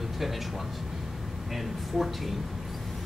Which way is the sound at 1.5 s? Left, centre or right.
Centre.